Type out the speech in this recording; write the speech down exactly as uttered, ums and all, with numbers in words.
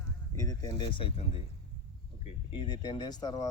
ఇది ten days అవుతుంది. Okay. ఇది టెన్ డేస్ తర్వాత.